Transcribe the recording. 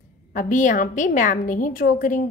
अभी यहाँ पे मैम नहीं ड्रॉ करेंगे।